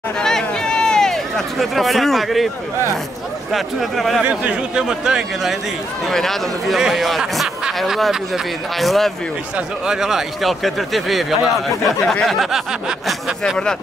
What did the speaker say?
Está tudo a trabalhar para a gripe. Está tudo a trabalhar para a gripe. Junto é uma tanga, não é? Diz. Não é nada, o David é o maior. I love you, David. I love you. Olha lá, isto é Alcântara TV, vê lá. Alcântara TV, ainda por cima. Mas é verdade.